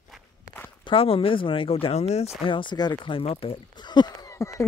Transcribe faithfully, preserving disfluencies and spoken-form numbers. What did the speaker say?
Problem is, when I go down this, I also gotta climb up it.